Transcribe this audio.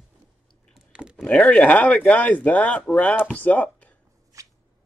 There you have it, guys. That wraps up.